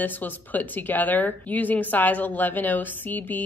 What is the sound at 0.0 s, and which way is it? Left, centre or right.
Speech, left.